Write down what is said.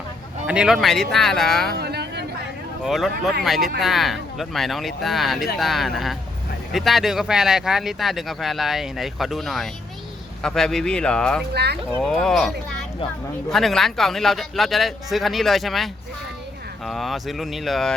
อันนี้รถใหม่ลิต้าเหรอ โอ้รถใหม่ลิต้ารถใหม่น้องลิต้าลิต้านะฮะลิต้าดื่มกาแฟอะไรคะลิต้าดื่มกาแฟอะไรไหนขอดูหน่อย กาแฟวีวีเหรอ โอ้ ถ้า1 ล้านกล่องนี้เราจะได้ซื้อคันนี้เลยใช่ไหม อ๋อซื้อรุ่นนี้เลย